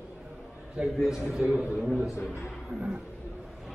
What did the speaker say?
Tek değişiklik yoktur, onu da söyleyeyim.